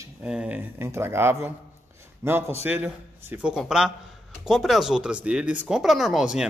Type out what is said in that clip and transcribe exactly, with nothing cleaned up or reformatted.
É, é intragável. Não aconselho. Se for comprar, compre as outras deles. Compra a normalzinha.